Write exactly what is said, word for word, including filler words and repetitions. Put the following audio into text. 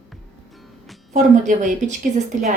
Форму для випічки застеляю.